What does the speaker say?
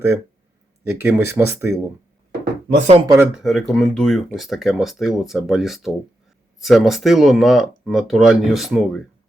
Якимось мастилом. Насамперед рекомендую ось таке мастило, це Балістол. Це мастило на натуральній основі.